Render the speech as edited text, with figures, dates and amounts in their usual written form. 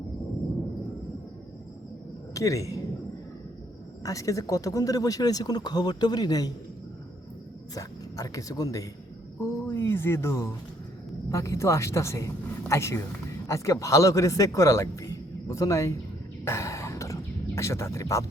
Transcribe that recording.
কে রে, আজকে যে কতক্ষণ ধরে বসে রয়েছে কোনো খবর টবরই নাই। যাক, আর কিছুক্ষণ দেখি। ওই যে দো পাখি তো আসতাছে, আইসিও আজকে ভালো করে চেক করা লাগবে, বুঝো নাই? আসো তাড়াতাড়ি বাপ।